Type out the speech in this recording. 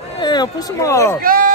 Yeah, push him off.